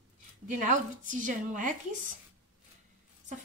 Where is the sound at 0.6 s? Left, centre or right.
Right.